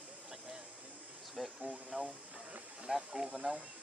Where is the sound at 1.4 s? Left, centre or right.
Centre.